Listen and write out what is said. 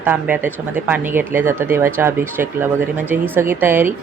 तांब्या, त्याच्यामध्ये पाणी घेतले जातं देवाच्या अभिषेकला वगैरे. म्हणजे ही सगळी तयारी.